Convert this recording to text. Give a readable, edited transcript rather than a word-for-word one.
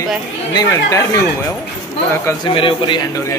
नहीं, मैं रिटायर नहीं हुआ हूँ, कल से मेरे ऊपर ही हैंड हो गया।